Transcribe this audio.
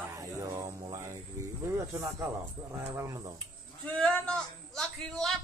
Ayo mulai kuwi. Kuwi aja nakal lho, rewel men to. Jan lagi lab.